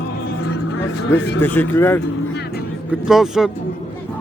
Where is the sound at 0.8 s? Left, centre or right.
Left.